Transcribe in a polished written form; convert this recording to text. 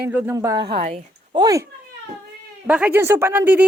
Yung loob ng bahay. Uy! Bakit yung sopa nandito?